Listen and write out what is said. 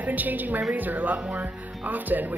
I've been changing my razor a lot more often.